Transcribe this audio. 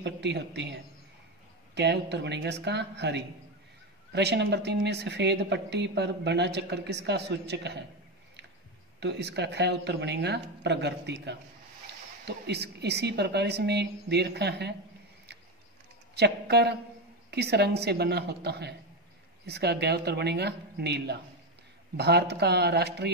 पट्टी होती है? क्या उत्तर बनेगा इसका? हरी। प्रश्न नंबर 3 में सफेद पट्टी पर बना चक्कर किसका सूचक है? तो इसका ख उत्तर बनेगा प्रगति का। तो इसी प्रकार इसमें दे रखा है चक्कर किस रंग से बना होता है? इसका ग उत्तर बनेगा नीला। भारत का राष्ट्रीय।